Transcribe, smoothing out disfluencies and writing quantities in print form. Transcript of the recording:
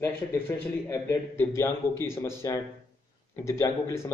Next है differentially एबलेड दिव्यांगों की समस्याएं। दिव्यांगों के लिए।